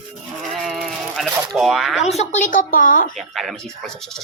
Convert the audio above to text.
Ano pa po? Yung sukli ko po. Kaya kala naman si.